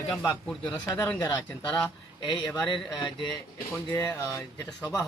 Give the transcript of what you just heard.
বাগপুর জনসাধারণ যারা আছেন তারা এই এবারের যে এখন যে যেটা সভা।